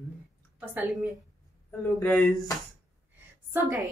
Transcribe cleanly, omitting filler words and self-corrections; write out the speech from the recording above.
Wasalimie. Hello guys. So guys,